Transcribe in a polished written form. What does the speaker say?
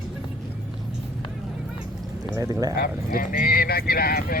ถึงแล้วถึงแล้ว ตอนนี้นักกีฬาตัว